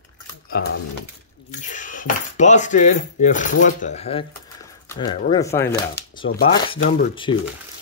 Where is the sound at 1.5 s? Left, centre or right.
Left.